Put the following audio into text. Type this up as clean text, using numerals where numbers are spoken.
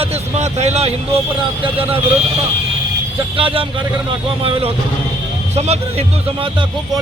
બાંગ્લાદેશમાં થયેલા હિન્દુઓ પરના અત્યાચારના વિરોધમાં ચક્કાજામ કાર્યક્રમ રાખવામાં આવેલો હતો. સમગ્ર હિન્દુ સમાજના ખૂબ.